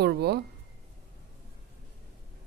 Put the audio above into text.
করব।